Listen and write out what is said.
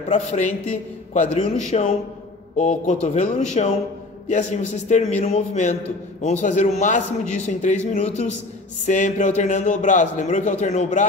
Para frente, quadril no chão, o cotovelo no chão, e assim vocês terminam o movimento. Vamos fazer o máximo disso em 3 minutos, sempre alternando o braço. Lembrou que alternou o braço?